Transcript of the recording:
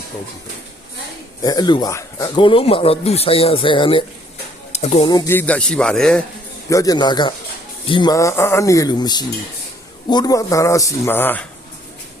ဟုတ်ပြီ။အဲ့လိုပါ။အကုန်လုံးမှာတော့သူ့ဆိုင်ရာဆိုင်ရာနဲ့အကုန်လုံးပြိတ္တရှိပါတယ်ပြောချင်တာကဒီမှာအားနေလို့မရှိဘူး။ဥဒ္ဓဝသာရစီမှာ။